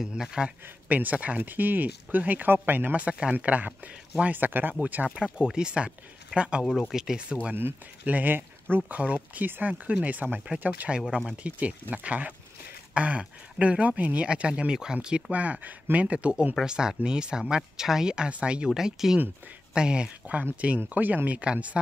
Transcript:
นะคะ เป็นสถานที่เพื่อให้เข้าไปนมัสการกราบไหว้สักการะบูชาพระโพธิสัตว์ พระอวโลกิเตศวรและรูปเคารพที่สร้างขึ้นในสมัยพระเจ้าชัยวรมันที่ 7 นะคะ โดยรอบแห่งนี้อาจารย์ยังมีความคิดว่าแม้แต่ตัวองค์ปราสาทนี้สามารถใช้อาศัยอยู่ได้จริง แต่ความจริงก็ยังมีการสร้าง